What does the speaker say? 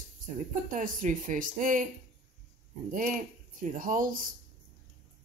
So we put those through first there and there through the holes.